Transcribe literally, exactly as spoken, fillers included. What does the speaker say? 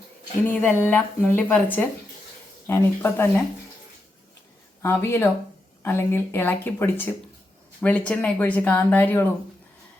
ഇനി ഇതെല്ലാം നുള്ളിപ്പറിച്ച് ഞാനിപ്പോൾ തന്നെ അവിയലോ അല്ലെങ്കിൽ ഇളക്കി പൊടിച്ച് വെളിച്ചെണ്ണയൊക്കെ ഒഴിച്ച് കാന്താരികളും.